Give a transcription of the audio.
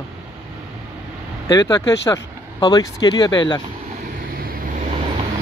Evet arkadaşlar, Hava X geliyor beyler.